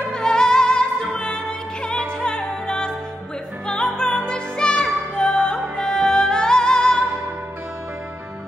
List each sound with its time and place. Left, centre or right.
0.0 s music: centre